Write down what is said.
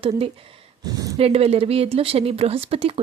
2025లో Shani, Brihaspati,